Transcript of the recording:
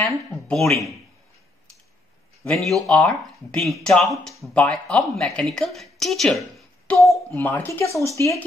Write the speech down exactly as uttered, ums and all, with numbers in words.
And boring when you are being taught by a mechanical teacher. तो marquee क्या सोचती है कि